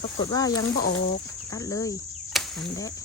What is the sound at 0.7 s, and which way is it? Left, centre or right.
Speech, left.